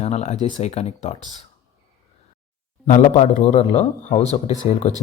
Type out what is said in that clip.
Channel Ajay iconic thoughts. Nallapadu రూరల్లో house ఒకటి సేల్కి వచ్చింది.